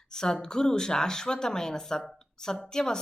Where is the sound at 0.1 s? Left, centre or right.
Centre.